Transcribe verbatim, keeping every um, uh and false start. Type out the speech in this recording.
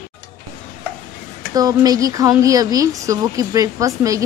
तो मैगी खाऊंगी अभी, सुबह की ब्रेकफास्ट मैगी।